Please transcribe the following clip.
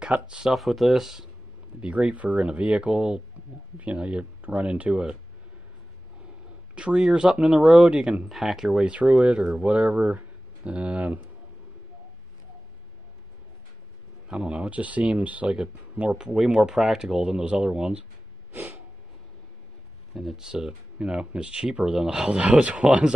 Cut stuff with this. It'd be great for in a vehicle. You know, you run into a tree or something in the road, you can hack your way through it or whatever. I don't know. It just seems like a way more practical than those other ones. And it's, you know, it's cheaper than all those ones.